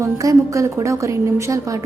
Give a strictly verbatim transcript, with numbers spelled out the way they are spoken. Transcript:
వంకాయ ముక్కలు కూడా ఒక రెండు నిమిషాల పాటు.